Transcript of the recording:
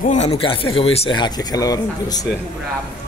Vamos lá no café que eu vou encerrar aqui, aquela hora não deu certo.